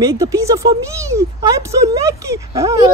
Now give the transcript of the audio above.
Make the pizza for me. I am so lucky.